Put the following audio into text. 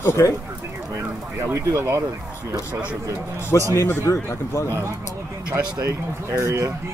Okay. So, I mean, yeah, we do a lot of social good stuff. What's the name of the group? I can plug them. Tri-State Area.